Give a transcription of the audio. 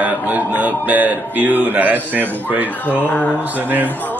Was not bad view. Now that sample crazy. Closer than.